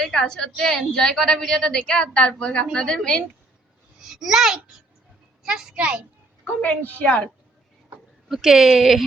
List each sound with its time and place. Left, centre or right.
0.0 s a woman's voice: centre
4.0 s a child's voice: centre
6.4 s a woman's voice: left
8.3 s speech: centre